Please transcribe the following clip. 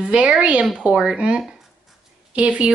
Very important, if you